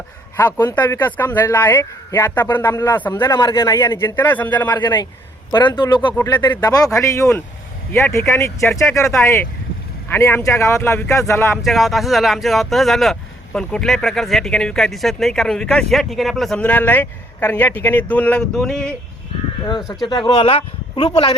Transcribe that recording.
हा कोणता विकास काम झालेला आहे हे आतापर्यंत आम्हाला समजायला मार्ग नाही आणि जनतेला समजायला मार्ग नाही. परंतु लोक कुठल्या तरी दबावाखाली येऊन या ठिकाणी चर्चा करत आहे आणि आमच्या गावातला विकास झाला, आमच्या गावात असं झालं, आमच्या गावात तसं झालं, पण कुठल्याही प्रकारचा या ठिकाणी विकास दिसत नाही. कारण विकास या ठिकाणी आपल्याला समजून आलेला आहे, कारण या ठिकाणी दोन्ही स्वच्छतागृहाला कुलूप लागले.